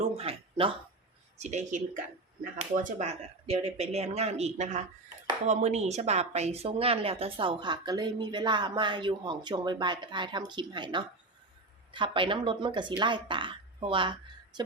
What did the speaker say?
ลงให้เนาะ สิได้เห็นกันนะคะ เพราะว่าชบาก็เดี๋ยวได้ไปแล่นงานอีกนะคะ เพราะว่ามื้อนี้ชบาไปส่งงานแล้วแต่เช้าค่ะ ก็เลยมีเวลามาอยู่ห้องช่วงบ่ายๆก็ถ่ายทำคลิปให้เนาะ ถ้าไปนำรถมันก็สิลายตา เพราะว่าช